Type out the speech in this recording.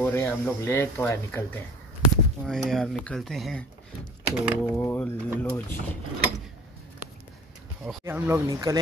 हो रहे हैं हम लोग लेट, तो है निकलते हैं। हाँ यार निकलते हैं। तो लो जी हम लोग निकले।